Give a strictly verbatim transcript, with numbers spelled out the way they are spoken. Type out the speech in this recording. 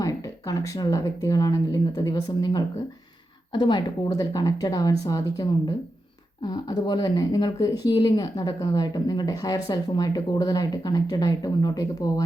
ആയിട്ട് കണക്ഷനുള്ള വ്യക്തികളാണെങ്കിൽ ഇന്നത്തെ ദിവസം നിങ്ങൾക്ക് അതുമായിട്ട് കൂടുതൽ കണക്റ്റഡ് ആവാൻ സാധിക്കുന്നുണ്ട്. അതുപോലെ തന്നെ നിങ്ങൾക്ക് ഹീലിംഗ് നടക്കുന്നതായിട്ടും നിങ്ങളുടെ ഹയർ സെൽഫുമായിട്ട് കൂടുതലായിട്ട് കണക്റ്റഡ് ആയിട്ട് മുന്നോട്ടേക്ക് പോകാൻ.